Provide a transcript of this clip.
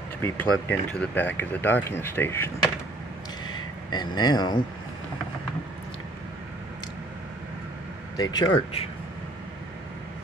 To be plugged into the back of the docking station. And now they charge.